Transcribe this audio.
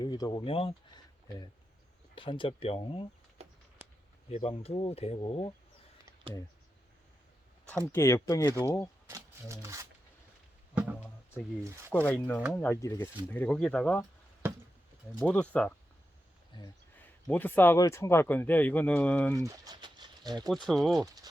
여기도 보면 탄저병 예방도 되고, 참깨 역병에도 효과가 있는 약이 되겠습니다. 그리고 거기에다가 모두싹을 첨가할 건데요. 이거는 고추.